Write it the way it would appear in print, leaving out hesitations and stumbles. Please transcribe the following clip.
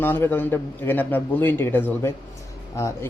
On হবে তখন এখানে আপনার ব্লু ইন্ডিকেটার জ্বলবে। আর।